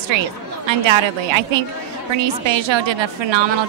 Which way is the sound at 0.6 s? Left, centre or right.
Right.